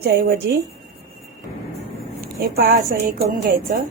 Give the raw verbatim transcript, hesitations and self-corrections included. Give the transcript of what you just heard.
ऐवजी हे पहा, असं हे करून घ्यायचं.